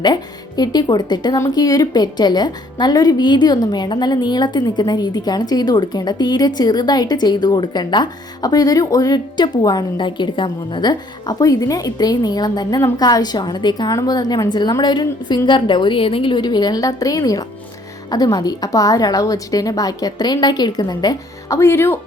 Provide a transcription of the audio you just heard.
കെട്ടി കൊടുത്തിട്ട് നമുക്ക് ഈ ഒരു പെറ്റൽ നല്ലൊരു വീതിയൊന്നും വേണ്ട, നല്ല നീളത്തിൽ നിൽക്കുന്ന രീതിക്കാണ് ചെയ്ത് കൊടുക്കേണ്ടത്. തീരെ ചെറുതായിട്ട് ചെയ്ത് കൊടുക്കണ്ട. അപ്പോൾ ഇതൊരു ഒരൊറ്റ പൂവാണ് ഉണ്ടാക്കിയെടുക്കാൻ പോകുന്നത്. അപ്പോൾ ഇതിന് ഇത്രയും നീളം തന്നെ നമുക്ക് ആവശ്യമാണ്. ഇത് കാണുമ്പോൾ തന്നെ മനസ്സിലാവും, നമ്മുടെ ഒരു ഫിംഗറിന്റെ ഏതെങ്കിലും ഒരു വിരലിന്റെ അത്രയും നീളം അത് മതി. അപ്പോൾ ആ ഒരു അളവ് വെച്ചിട്ട് തന്നെ ബാക്കി അത്രയും ഉണ്ടാക്കിയെടുക്കുന്നുണ്ട്. അപ്പോൾ ഈ ഒരു